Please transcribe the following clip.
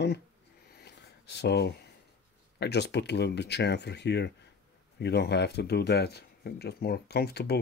So I just put a little bit chamfer here. You don't have to do that, just more comfortable.